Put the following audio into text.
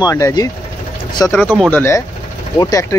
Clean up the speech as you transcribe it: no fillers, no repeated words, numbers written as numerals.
Demand है जी, 17 तो model है और ट्रैक्टर।